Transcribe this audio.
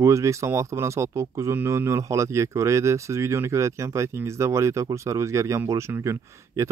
Bu O'zbekiston vaqti bilan soat 9:00 holatiga ko'ra edi. Siz videoni ko'rayotgan paytingizda valyuta kurslari o'zgargan bo'lishi mumkin.